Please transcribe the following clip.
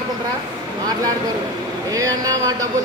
మాట్లాడుకోరు. ఏ అన్నా మా డబ్బులు.